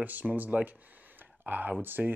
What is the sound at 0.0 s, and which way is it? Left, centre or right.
Speech, right.